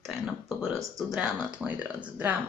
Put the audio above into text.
No po prostu dramat, moi drodzy, dramat.